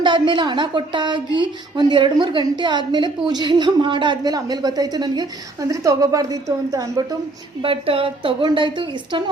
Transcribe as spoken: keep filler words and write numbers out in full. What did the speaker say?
ಆದಮೇಲೆ ಹಣ ಕೊಟ್ಟಾಗಿ ಒಂದು ಎರಡು ಮೂರು ಗಂಟೆ ಆದಮೇಲೆ, ಪೂಜೆ ಎಲ್ಲ ಮಾಡಾದ್ಮೇಲೆ ಆಮೇಲೆ ಗೊತ್ತಾಯಿತು ನನಗೆ, ಅಂದರೆ ತೊಗೋಬಾರ್ದಿತ್ತು ಅಂತ ಅಂದ್ಬಿಟ್ಟು. ಬಟ್ ತೊಗೊಂಡಾಯ್ತು, ಇಷ್ಟನೂ.